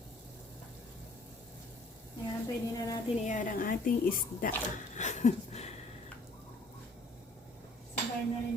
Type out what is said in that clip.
Ayan, pwede na natin i-add ang ating isda. Sabay na rin.